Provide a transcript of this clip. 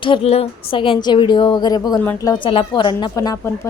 ठरलं सगळ्यांचे व्हिडिओ वगैरे बघून म्हटलं चला पोरांना पण आपण पण.